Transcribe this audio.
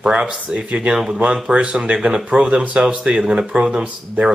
Perhaps if you're dealing with one person, they're going to prove themselves to you. They're going to prove their